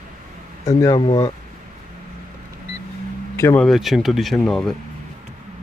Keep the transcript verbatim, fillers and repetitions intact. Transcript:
Andiamo a chiamare il centodiciannove.